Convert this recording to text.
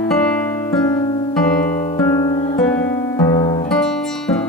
(no speech)